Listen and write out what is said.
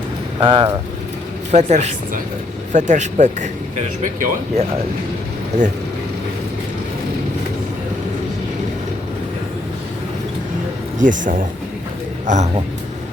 А, Fetter Speck. Fetter Speck, jawohl. Я, есть сало. А, вот.